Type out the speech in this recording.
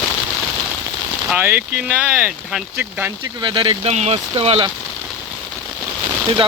आहे की नाही ढांचिक ढांचिक वेदर एकदम मस्त वाला. हे.